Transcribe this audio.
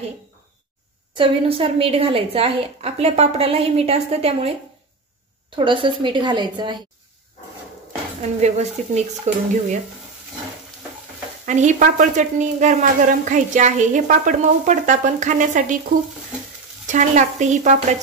चवीनुसार मीठ घालायचं आहे. आपल्या पापडालाही मीठ असतं, त्यामुळे थोडंसंच मीठ घालायचं आहे आणि व्यवस्थित मिक्स करून घेऊयात. आणि ही पापड चटणी गरमागरम खायची आहे. हे पापड मऊ पडता पण खाण्यासाठी खूप छान लागते ही पापडाची.